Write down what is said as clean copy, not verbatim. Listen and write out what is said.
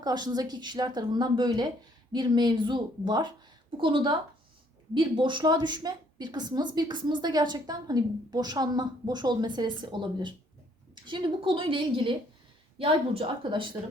Karşınızdaki kişiler tarafından böyle bir mevzu var. Bu konuda bir boşluğa düşme bir kısmınız, bir kısmınız da gerçekten hani boşanma, boş ol meselesi olabilir. Şimdi bu konuyla ilgili Yay burcu arkadaşlarım.